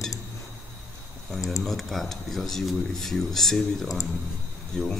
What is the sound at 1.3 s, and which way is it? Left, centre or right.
Speech, centre.